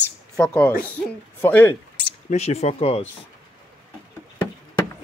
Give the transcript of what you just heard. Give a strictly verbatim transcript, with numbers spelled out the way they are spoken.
Focus. For hey, make she focus.